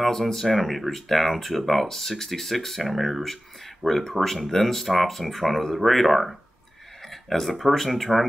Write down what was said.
centimeters down to about 66 centimeters, where the person then stops in front of the radar. As the person turns